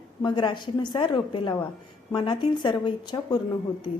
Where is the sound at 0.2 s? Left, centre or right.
Centre.